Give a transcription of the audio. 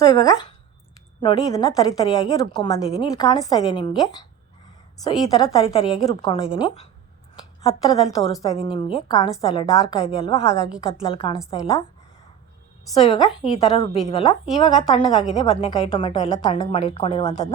So ಇವಾಗ ನೋಡಿ, ಇದನ್ನು ತರಿ ತರಿಯಾಗಿ ರುಬ್ಕೊಂಬಂದಿದ್ದೀನಿ. ಇಲ್ಲಿ ಕಾಣಿಸ್ತಾ ಇದೆ ನಿಮಗೆ. ಸೊ ಈ ಥರ ತರಿ ತರಿಯಾಗಿ ರುಬ್ಕೊಂಡಿದ್ದೀನಿ. ಹತ್ತಿರದಲ್ಲಿ ತೋರಿಸ್ತಾ ಇದ್ದೀನಿ ನಿಮಗೆ, ಕಾಣಿಸ್ತಾ ಇಲ್ಲ, ಡಾರ್ಕ್ ಇದೆಯಲ್ವ, ಹಾಗಾಗಿ ಕತ್ಲಲ್ಲಿ ಕಾಣಿಸ್ತಾ ಇಲ್ಲ. ಸೊ ಇವಾಗ ಈ ಥರ ರುಬ್ಬಿದ್ವಲ್ಲ, ಇವಾಗ ತಣ್ಣಗಾಗಿದೆ. ಬದನೆಕಾಯಿ ಟೊಮೆಟೊ ಎಲ್ಲ ತಣ್ಣಗೆ ಮಾಡಿ ಇಟ್ಕೊಂಡಿರುವಂಥದ್ದನ್ನ.